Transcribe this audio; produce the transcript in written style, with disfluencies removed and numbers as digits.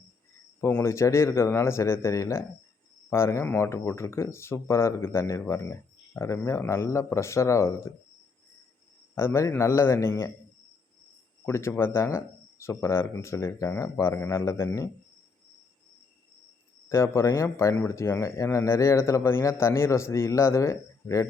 இப்போ உங்களுக்கு செடி இருக்கிறதுனால சரியாக தெரியல. பாருங்கள், மோட்ரு போட்டிருக்கு, சூப்பராக இருக்குது தண்ணீர். பாருங்கள், அருமையாக நல்லா ப்ரெஷராக வருது. அது மாதிரி நல்ல தண்ணிங்க, குடித்து பார்த்தாங்க, சூப்பராக இருக்குன்னு சொல்லியிருக்காங்க. பாருங்கள், நல்ல தண்ணி தேவைப்படுறவங்க பயன்படுத்திக்கோங்க. ஏன்னா நிறைய இடத்துல பார்த்திங்கன்னா தண்ணீர் வசதி இல்லாதவே ரேட்.